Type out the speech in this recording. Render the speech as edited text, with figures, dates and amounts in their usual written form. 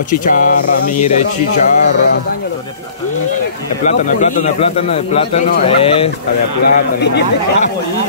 Chicharra, mire, chicharra. De plátano, de plátano, de plátano, de plátano. Esta de plátano.